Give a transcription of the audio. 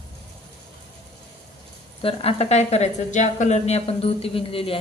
तर आता काय करायचं, ज्या कलरने आपण धोती विणलेली आहे.